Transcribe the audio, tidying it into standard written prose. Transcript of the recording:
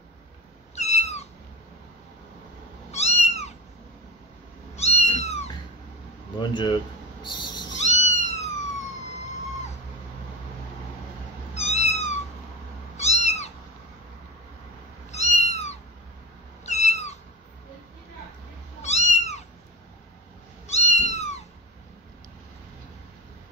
Boncuk.